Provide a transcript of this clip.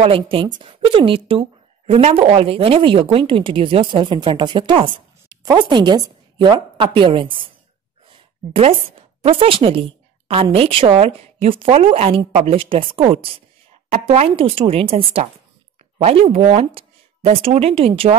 Following things which you need to remember always whenever you are going to introduce yourself in front of your class. First thing is your appearance. Dress professionally and make sure you follow any published dress codes applying to students and staff. While you want the student to enjoy